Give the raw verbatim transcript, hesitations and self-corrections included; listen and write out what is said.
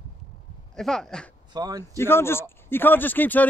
In fact, Fine. You, you can't just you can't just keep turning.